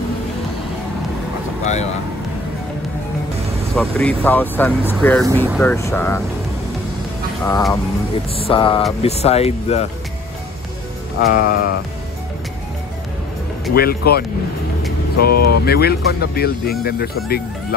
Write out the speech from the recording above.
Pasok tayo ah. So 3,000 square meters siya. It's beside Wilcon. So may Wilcon na building, then there's a big